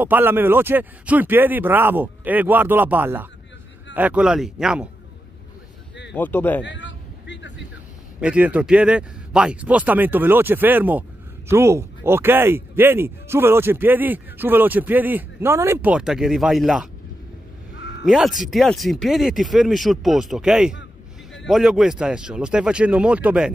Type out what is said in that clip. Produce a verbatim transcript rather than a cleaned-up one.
Palla a me veloce, su in piedi, bravo. E guardo la palla. Eccola lì, andiamo. Molto bene. Metti dentro il piede, vai, spostamento veloce, fermo. Su, ok, vieni, su veloce in piedi, su veloce in piedi. No, non importa che rivai là. Mi alzi, ti alzi in piedi e ti fermi sul posto, ok? Voglio questo adesso, lo stai facendo molto bene.